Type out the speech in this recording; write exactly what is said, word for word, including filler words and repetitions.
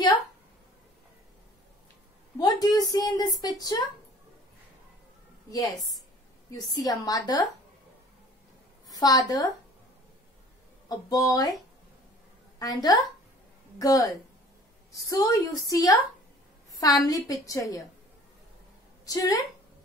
Here, what do you see in this picture? Yes, you see a mother, father, a boy and a girl. So you see a family picture here. Children,